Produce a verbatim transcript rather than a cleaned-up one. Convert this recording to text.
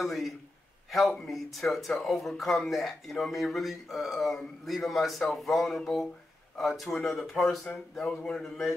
Really helped me to, to overcome that. You know what I mean? Really uh, um, leaving myself vulnerable uh, to another person. That was one of the major.